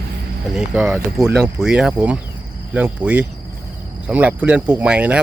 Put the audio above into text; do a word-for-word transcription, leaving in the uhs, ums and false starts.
วันนี้ก็จะพูดเรื่องปุ๋ยนะครับผม เรื่องปุ๋ย สำหรับทุเรียนปลูกใหม่นะครับ